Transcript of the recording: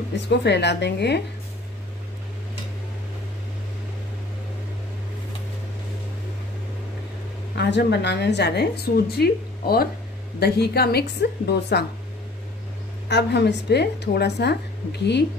इसको फैला देंगे। आज हम बनाने जा रहे हैं सूजी और दही का मिक्स डोसा। अब हम इस पे थोड़ा सा घी।